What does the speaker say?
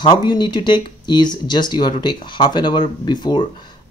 How you need to take is just you have to take half an hour before.